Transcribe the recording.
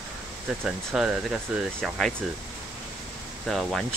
这整车的这个是小孩子的玩具。